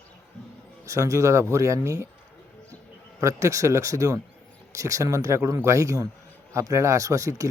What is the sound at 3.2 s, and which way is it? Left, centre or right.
Speech, right.